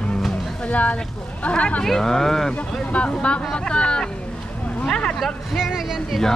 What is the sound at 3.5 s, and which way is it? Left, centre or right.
Speech, left.